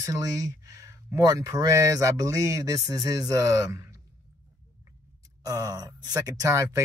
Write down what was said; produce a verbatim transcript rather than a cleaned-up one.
Recently, Martin Perez, I believe this is his uh, uh, second time facing.